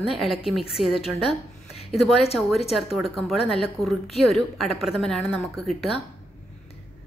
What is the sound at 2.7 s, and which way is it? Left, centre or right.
A woman's voice, centre.